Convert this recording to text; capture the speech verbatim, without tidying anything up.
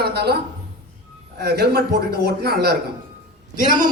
இருந்தாலும் ஹெல்மெட் போட்டுட்டு ஓட்டினா நல்லா இருக்கும். தினமும்.